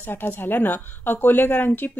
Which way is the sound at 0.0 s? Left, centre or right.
Left.